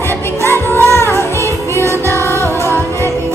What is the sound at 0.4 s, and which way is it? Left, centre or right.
Music, left.